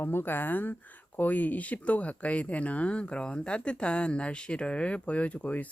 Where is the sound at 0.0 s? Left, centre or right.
Left.